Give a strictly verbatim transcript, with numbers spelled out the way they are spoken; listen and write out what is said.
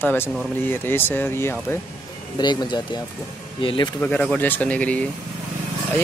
वैसे नॉर्मली ये रेस है और ये यहाँ पे ब्रेक मिल जाते हैं आपको, ये लिफ्ट वगैरह को एडजस्ट करने के लिए।